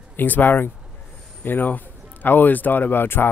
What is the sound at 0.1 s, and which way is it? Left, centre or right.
A man's voice, left.